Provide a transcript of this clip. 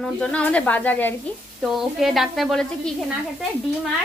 জন্য আমাদের বাজারে আর কি। তো ওকে ডাক্তার বলেছে কি না খেতে, ডিম আর।